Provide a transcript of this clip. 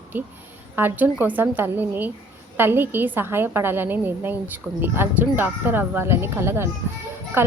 అర్జున్ కోసం తల్లికి సహాయపడాలని నిర్ణయించుకుంది. అర్జున్ డాక్టర్ అవ్వాలని కలగంటున్నాడు.